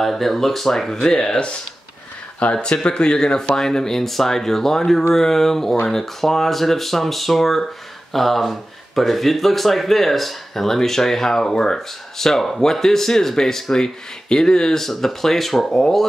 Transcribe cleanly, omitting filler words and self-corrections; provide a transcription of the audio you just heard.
that looks like this. Typically you're gonna find them inside your laundry room or in a closet of some sort. But if it looks like this, then let me show you how it works. So what this is basically, it is the place where all